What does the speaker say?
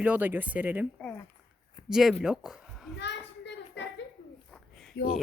Bloğu da gösterelim. Evet. C blok. Bina içinde gösterecek miyiz? Yok.